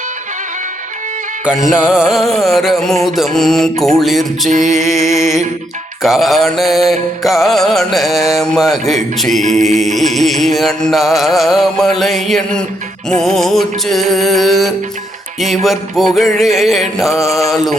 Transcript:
கண்ணாரமுதம் குளிர்ச்சி காண காண மகிழ்ச்சி அண்ணாமலையன் மூச்சு இவர் புகழே நாளும்.